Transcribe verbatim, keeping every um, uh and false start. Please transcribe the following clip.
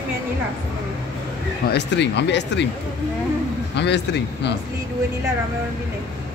Yang ni lah semua. Ha, extreme, ambil extreme. Ambil extreme. Ha. Mostly dua ni lah ramai orang pilih.